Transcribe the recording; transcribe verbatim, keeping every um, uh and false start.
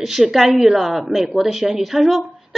是干预了美国的选举。他说。